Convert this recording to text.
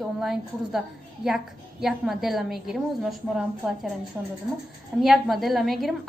Онлайн курсда як модела мегирим. Ҳозир ман шуморо ҳам платьяра нишон додам. Ҳам як модела мегирим.